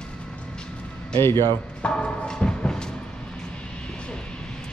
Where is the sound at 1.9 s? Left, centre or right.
Left.